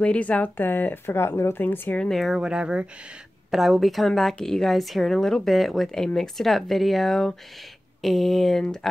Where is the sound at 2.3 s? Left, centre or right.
Centre.